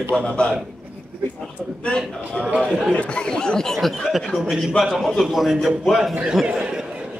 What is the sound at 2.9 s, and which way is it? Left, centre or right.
A woman's voice, left.